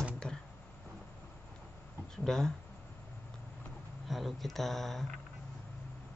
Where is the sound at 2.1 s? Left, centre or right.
Centre.